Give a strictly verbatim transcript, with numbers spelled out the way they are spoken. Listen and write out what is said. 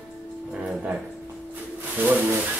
Э, так, сегодня.